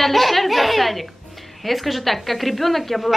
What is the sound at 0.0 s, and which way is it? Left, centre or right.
A woman's voice, centre.